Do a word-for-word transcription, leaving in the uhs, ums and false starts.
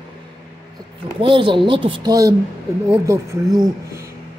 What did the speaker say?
It requires a lot of time in order for you.